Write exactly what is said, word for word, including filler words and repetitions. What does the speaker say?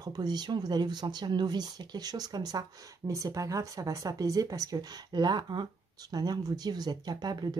Proposition, vous allez vous sentir novice, il y a quelque chose comme ça. Mais c'est pas grave, ça va s'apaiser parce que là, hein, de toute manière, on vous dit, vous êtes capable de